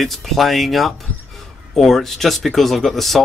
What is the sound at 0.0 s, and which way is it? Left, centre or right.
Speech, centre.